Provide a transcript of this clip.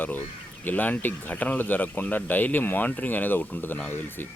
ఇలాంటి ఘటనలు జరగకుండా డైలీ మానిటరింగ్ అనేది ఒకటి ఉంటుంది నాకు తెలిసి.